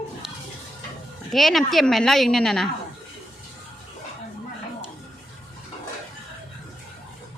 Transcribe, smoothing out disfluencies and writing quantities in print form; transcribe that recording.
เทน้ำจิ้มให้เราอีกนั่นน่ะนะ